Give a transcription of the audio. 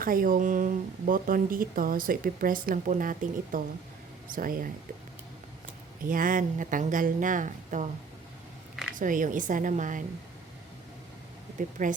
Kayong button dito. So, ipipress lang po natin ito. So, ayan. Ayan, natanggal na ito. So, yung isa naman, ipipress.